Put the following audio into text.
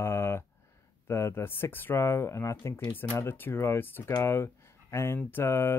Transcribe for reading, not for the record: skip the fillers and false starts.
The sixth row, and I think there's another two rows to go. And